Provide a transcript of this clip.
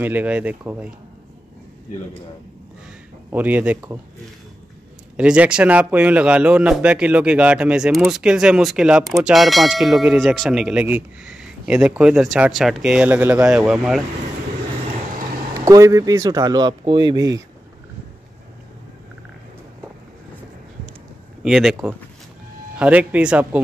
मिलेगा। ये देखो भाई, और ये देखो रिजेक्शन आपको यूँ लगा लो 90 किलो की गांठ में से मुश्किल से मुश्किल आपको 4-5 किलो की रिजेक्शन निकलेगी। ये देखो इधर छाट छाट के अलग अलग आया हुआ माल। कोई भी पीस उठा लो आप, कोई भी। ये देखो हर एक पीस आपको।